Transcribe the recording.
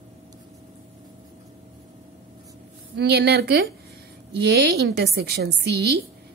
இங்க என்ன இருக்கு? A intersection C.